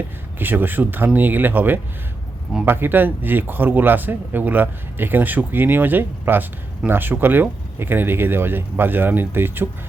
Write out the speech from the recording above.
কৃষকের শুধু ধান নিয়ে গেলে হবে। বাকিটা যে খড়গুলো আছে এগুলা এখানে শুকিয়ে নেওয়া যায়, প্লাস না শুকালেও এখানে রেখে দেওয়া যায়, বা যারা নিতে ইচ্ছুক।